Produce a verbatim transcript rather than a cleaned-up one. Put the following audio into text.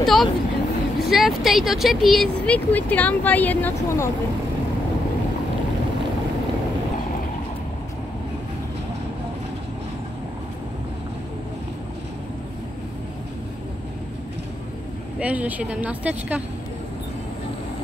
To, że w tej doczepie jest zwykły tramwaj jednoczłonowy. Wjeżdża siedemnasteczka.